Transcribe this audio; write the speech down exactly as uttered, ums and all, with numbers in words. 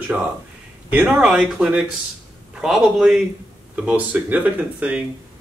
Job. In our eye clinics, probably the most significant thing